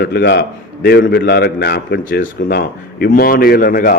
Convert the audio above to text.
అట్లుగా దేవుని బిడ్డలారా జ్ఞాపకం చేసుకుందాం. ఇమ్మానుయేలు అనగా